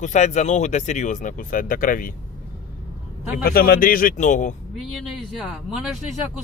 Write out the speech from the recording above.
Кусать за ногу, да серьезно кусать, до крови. І потім Та на що одріжуть ногу. Мені нельзя. Мене ж нельзя.